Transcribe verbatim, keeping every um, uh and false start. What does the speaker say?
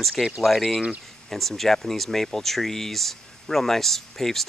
Landscape lighting and some Japanese maple trees. Real nice paved.